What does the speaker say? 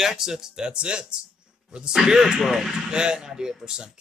Exit. That's it. For the spirit world. Yeah, 98%